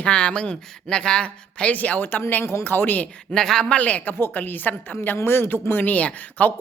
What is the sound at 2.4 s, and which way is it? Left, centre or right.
Speech, left.